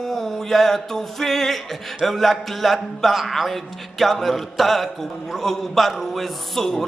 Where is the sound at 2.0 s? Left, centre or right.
Centre.